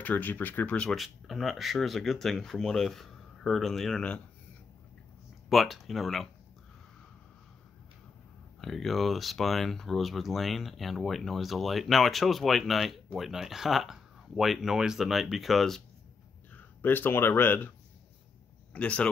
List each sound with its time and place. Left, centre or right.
0.0 s speech: left
0.7 s speech: centre
5.5 s speech: centre
8.5 s speech: centre
16.5 s speech: left